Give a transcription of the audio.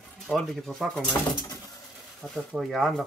Ordentliche Verpackungen. Hat er vor Jahren noch.